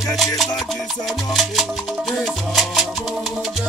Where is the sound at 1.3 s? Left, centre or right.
Centre.